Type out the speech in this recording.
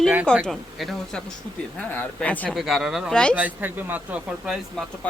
Cotton. এটা হচ্ছে আপনার সুতির, হ্যাঁ, আর প্যান্ট থাকবে গারারার। প্রাইস থাকবে মাত্র অফার প্রাইস মাত্র।